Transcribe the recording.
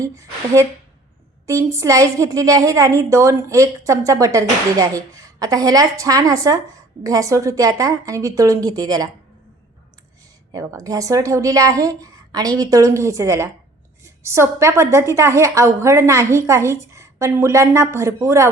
तर हे 3 स्लाईस घेतलेले आहेत आणि 1 चमचा बटर घेतलेले आहे. आता ह्याला छान असं गॅसवर ठेवते आता आणि वितळून घेते त्याला. हे बघा, गॅसवर ठेवलेलं आहे आणि वितळून घ्यायचं त्याला. सोप्या पद्धतीत आहे, अवघड नाही काहीच, पण मुलांना भरपूर.